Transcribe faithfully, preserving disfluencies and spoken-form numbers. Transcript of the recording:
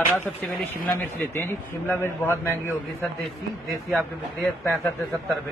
रहा। सबसे पहले शिमला मिर्च लेते हैं जी। शिमला मिर्च बहुत महंगी होगी सर, देसी देसी आपकी बिक रही है पैंसठ से सत्तर रुपए।